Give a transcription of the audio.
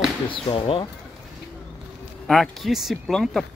Pessoal, ó. Aqui se planta